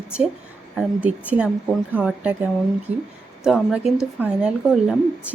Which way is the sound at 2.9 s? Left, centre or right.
Right.